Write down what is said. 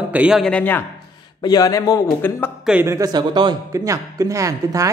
Kỹ hơn nha anh em nha. Bây giờ anh em mua một bộ kính bất kỳ bên cơ sở của tôi, kính Nhật, kính Hàn, kính Thái.